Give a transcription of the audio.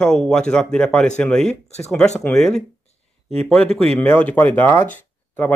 O WhatsApp dele aparecendo aí, vocês conversam com ele e pode adquirir mel de qualidade.